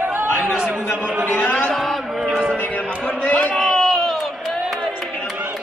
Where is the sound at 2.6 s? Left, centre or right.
Left.